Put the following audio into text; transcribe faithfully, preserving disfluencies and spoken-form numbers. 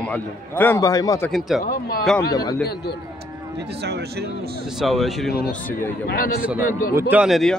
معلم فين بهيماتك انت؟ كام ده معلم؟ دي تسعة وعشرين ونص. تسعة وعشرين ونص دي يا جماعة. الصلاة. والثانية دي؟